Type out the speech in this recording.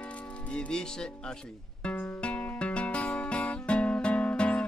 Y dice así.